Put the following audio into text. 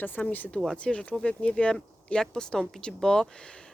Czasami sytuacje, że człowiek nie wie, jak postąpić, bo